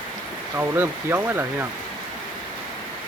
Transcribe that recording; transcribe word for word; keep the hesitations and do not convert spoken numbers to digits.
เขาเริ่มเคี้ยวไว้แล้วพี่น้อง